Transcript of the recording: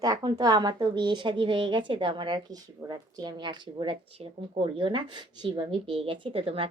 তো এখন তো আমার তো বিয়ে শাদী হয়ে গেছে, তো আমার আর কি শিবরাত্রি, আমি আর শিবরাত্রি সেরকম করিও না, শিব আমি পেয়ে গেছি। তো তোমরা।